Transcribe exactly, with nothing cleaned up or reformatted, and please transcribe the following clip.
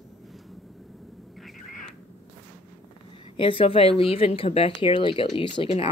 Yeah, so if I leave and come back here, like at least like an hour.